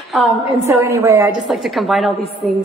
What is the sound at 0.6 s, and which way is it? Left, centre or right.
A woman's voice, centre.